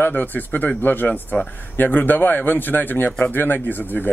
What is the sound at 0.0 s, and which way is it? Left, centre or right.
Speech, left.